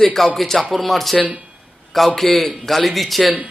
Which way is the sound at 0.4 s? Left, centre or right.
Centre.